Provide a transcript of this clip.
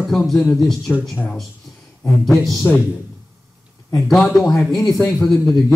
Comes into this church house and gets saved, and God don't have anything for them to do.